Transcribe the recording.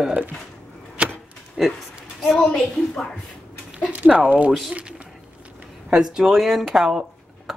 It will make you barf. No. Has Julian Cal.